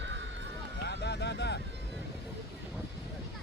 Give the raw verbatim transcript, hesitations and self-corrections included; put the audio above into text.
Да, да, да, да.